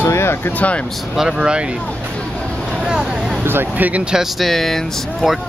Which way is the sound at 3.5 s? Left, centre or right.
Right.